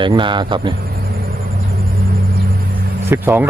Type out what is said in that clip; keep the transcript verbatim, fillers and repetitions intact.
ลงนาครับนี่ สิบสอง